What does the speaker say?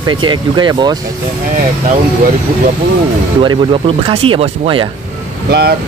PCX juga ya bos. PCX tahun 2020. 2020 Bekasi ya bos semua ya? Plat.